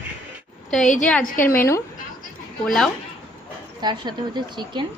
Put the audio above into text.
তো এই যে আজকের মেনু, পোলাও, তার সাথে হচ্ছে চিকেন।